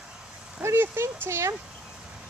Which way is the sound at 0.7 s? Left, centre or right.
Right.